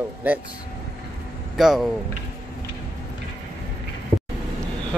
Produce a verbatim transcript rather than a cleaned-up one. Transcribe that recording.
Let's go.